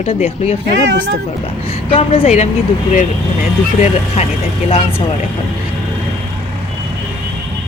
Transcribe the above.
দেখলেই আপনারা বুঝতে পারবা। তো আমরা যাইলাম কি দুপুরের, মানে দুপুরের খানি আর কি, লাঞ্চ আওয়ার এখন।